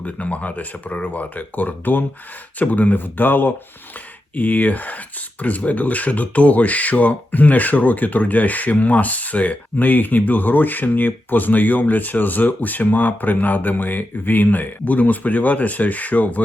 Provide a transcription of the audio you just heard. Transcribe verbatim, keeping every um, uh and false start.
Будуть намагатися проривати кордон. Це буде невдало і призведе лише до того, що неширокі трудящі маси на їхній Білгородщині познайомляться з усіма принадами війни. Будемо сподіватися, що в